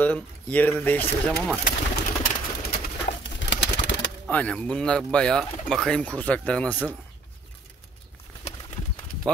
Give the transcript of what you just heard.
Yerini değiştireceğim ama. Aynen bunlar bayağı, bakayım kursakları nasıl.